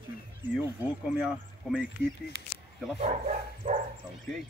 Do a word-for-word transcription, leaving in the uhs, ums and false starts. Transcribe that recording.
E eu vou com a minha, com a minha equipe pela frente, tá ok?